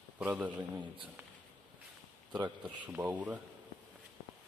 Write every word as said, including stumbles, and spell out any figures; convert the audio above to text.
В продаже имеется трактор Шибаура.